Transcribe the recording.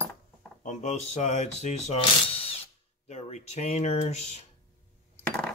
on both sides. These are the retainers.